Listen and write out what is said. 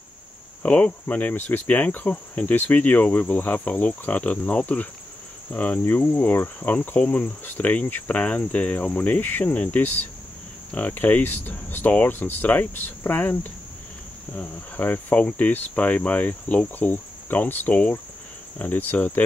Hello, my name is Swiss Bianco. In this video we will have a look at another new or uncommon strange brand ammunition. In this case, Stars and Stripes brand. I found this by my local gun store, and it's a